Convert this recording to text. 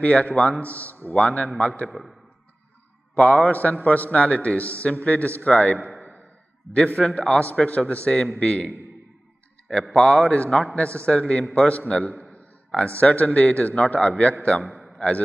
Be at once one and multiple. Powers and personalities simply describe different aspects of the same being. A power is not necessarily impersonal, and certainly it is not avyaktam, as